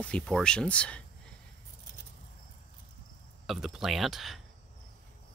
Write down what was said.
Healthy portions of the plant.